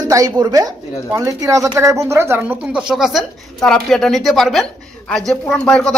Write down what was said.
তাই পড়বে অনলি 3000 টাকায়। বন্ধুরা, যারা নতুন দর্শক আছেন তারা পেয়ারটা নিতে পারবেন। আর যে পুরান ভাইয়ের কথা।